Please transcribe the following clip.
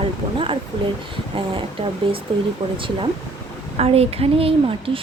আলপনা আর ফুলের একটা বেস তৈরি করেছিলাম। আর এখানে এই মাটির।